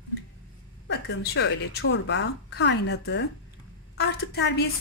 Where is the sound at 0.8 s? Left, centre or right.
Left.